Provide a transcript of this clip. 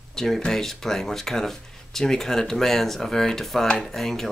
Jimmy Page is playing, which Jimmy kind of demands a very defined angular.